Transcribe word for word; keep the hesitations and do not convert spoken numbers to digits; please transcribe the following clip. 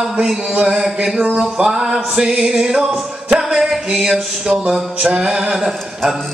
I've been working rough, I've seen enough to make your stomach turn. And